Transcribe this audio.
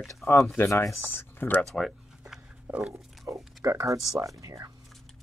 On thin ice. Congrats, White. Oh, got cards sliding here.